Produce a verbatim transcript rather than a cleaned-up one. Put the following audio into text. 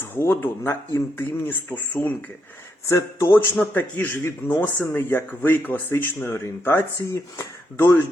Згоду на інтимні стосунки. Це точно такі ж відносини, як ви класичної орієнтації до.